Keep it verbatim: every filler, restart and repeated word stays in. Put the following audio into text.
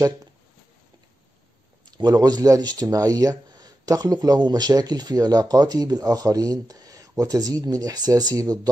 والعزلة الاجتماعية تخلق له مشاكل في علاقاته بالآخرين وتزيد من إحساسه بالضعف.